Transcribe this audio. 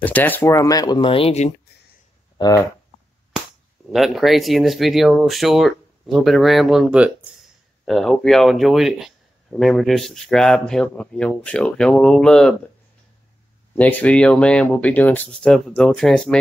But that's where I'm at with my engine. Nothing crazy in this video, a little short, a little bit of rambling, but I hope y'all enjoyed it. Remember to subscribe and help, you know, show a little love. But next video, man, we'll be doing some stuff with the old transmission.